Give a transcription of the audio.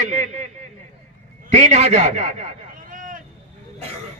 3000।